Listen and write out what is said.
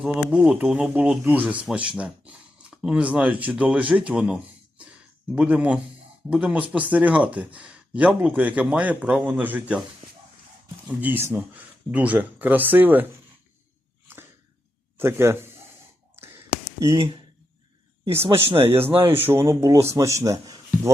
Воно було, то воно було дуже смачне. Ну, не знаю, чи долежить воно. Будемо спостерігати. Яблуко, яке має право на життя. Дійсно, дуже красиве. Таке. І смачне. Я знаю, що воно було смачне.